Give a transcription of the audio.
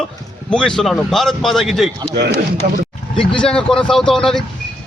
ముగిస్తున్నాను. భారత్ మాతాకి జై. దిగ్విజయంగా కొనసాగుతూ ఉన్నది.